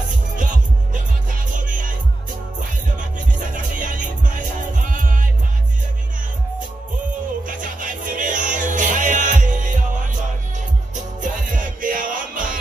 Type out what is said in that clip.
Yo, them a talk about me eye. While them a criticize me, I live my life. I party every night. Oh, catch a vibe to me eye. Aye, aye, me a one man. Tell them me a one man.